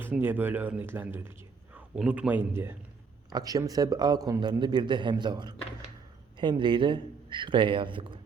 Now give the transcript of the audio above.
Diye böyle örneklendirdik. Unutmayın diye. Akşamı seb'a konularında bir de hemze var. Hemzeyi de şuraya yazdık.